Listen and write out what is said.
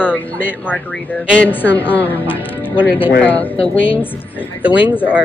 Mint margarita and some, what are they called? The wings. The wings are